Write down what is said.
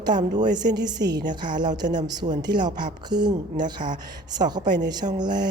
ตามด้วยเส้นที่ 4 นะคะ เราจะนำส่วนที่เราพับครึ่งนะคะสอดเข้าไปในช่องแร